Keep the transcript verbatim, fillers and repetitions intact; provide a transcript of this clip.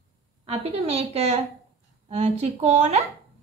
අපිට මේක ත්‍රිකෝණ.